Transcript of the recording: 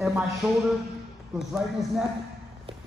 And my shoulder goes right in his neck.